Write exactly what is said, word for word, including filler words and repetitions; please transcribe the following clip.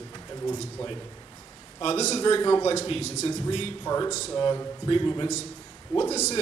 Everyone's played. Uh, this is a very complex piece. It's in three parts, uh, three movements. What this